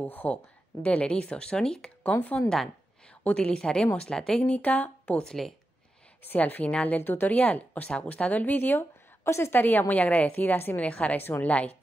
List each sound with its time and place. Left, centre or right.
0.0 s a woman's voice: left
0.8 s speech: centre
2.1 s a woman's voice: left
3.3 s speech: centre
4.4 s a woman's voice: left
5.2 s speech: centre
6.2 s a woman's voice: left
7.0 s speech: left
7.2 s a woman's voice: left
7.9 s a woman's voice: left
9.2 s a woman's voice: left
9.6 s a woman's voice: left
10.8 s speech: left
11.1 s a woman's voice: left